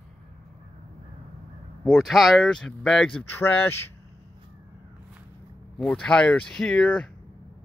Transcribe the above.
More tires, bags of trash. More tires here.